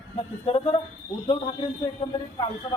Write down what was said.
नक्कीच. खरं तर उद्धव ठाकरेंचं एकंदरीत कालचं.